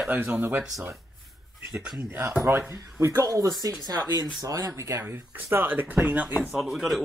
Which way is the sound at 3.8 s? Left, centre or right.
Right.